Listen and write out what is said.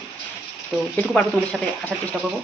তো যেটুকু পারবো তোমাদের সাথে আসার চেষ্টা করবো।